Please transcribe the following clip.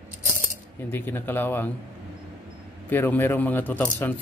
Hindi kinakalawang. Pero merong mga 2000.